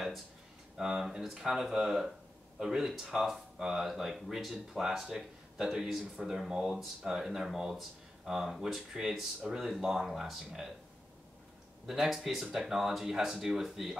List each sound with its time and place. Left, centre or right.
0.7 s speech: centre
11.8 s speech: centre